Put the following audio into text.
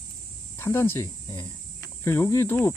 탄단지. 예. 여기도.